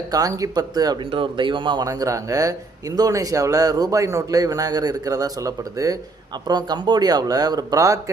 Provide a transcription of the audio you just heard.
காங்கிப்பத்து அப்படின்ற ஒரு தெய்வமாக வணங்குறாங்க. இந்தோனேஷியாவில் ரூபாய் நோட்லேயே விநாயகர் இருக்கிறதா சொல்லப்படுது. அப்புறம் கம்போடியாவில் ஒரு.